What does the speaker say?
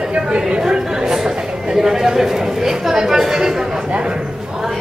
Esto de parte de todos.